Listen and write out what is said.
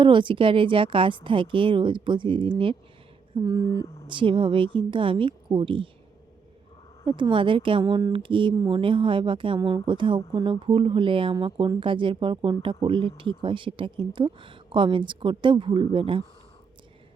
রোজগারে যা কাজ থাকে রোজ প্রতিদিনের, সেভাবেই কিন্তু আমি করি। তো তোমাদের কেমন কি মনে হয় বা কেমন কোথাও কোনো ভুল হলে আমার কোন কাজের পর কোনটা করলে ঠিক হয় সেটা কিন্তু কমেন্টস করতে ভুলবে না।